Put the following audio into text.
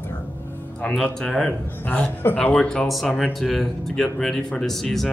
There? I'm not tired. I work all summer to get ready for the season.